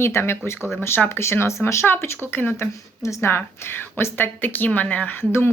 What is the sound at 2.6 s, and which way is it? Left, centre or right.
Speech, left.